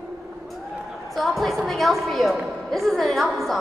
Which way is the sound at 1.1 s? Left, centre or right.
Centre.